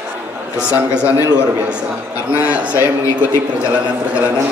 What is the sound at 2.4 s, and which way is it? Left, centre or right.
Speech, right.